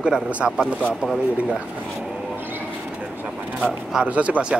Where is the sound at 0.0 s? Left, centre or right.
Centre.